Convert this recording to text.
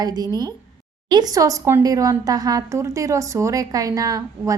ಇದ್ದೀನಿ. ನೀರು ಸೋಸ್ಕೊಂಡಿರುವಂತಹ ತುರಿದಿರೋ ಸೋರೆಕಾಯಿನ.